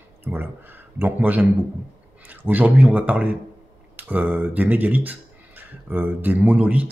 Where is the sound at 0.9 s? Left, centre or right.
Right.